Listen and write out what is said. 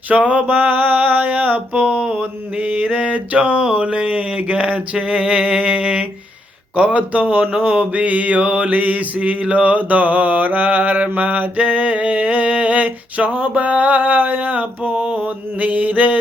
সবাই আপন নীরে চলে গেছে। কত নবী অলি ছিল ধরার মাঝে, সবাই আপন নীরে।